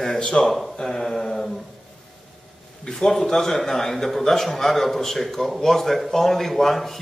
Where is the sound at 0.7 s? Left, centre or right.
Left.